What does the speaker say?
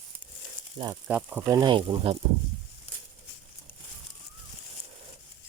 ลากกลับเข้าไปในพุ่นครับ